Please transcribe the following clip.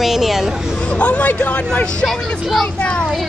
Iranian. Oh my god, my showing is right now.